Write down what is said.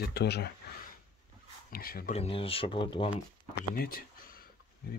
Тоже. Сейчас, блин, мне, чтобы вот вам, извините.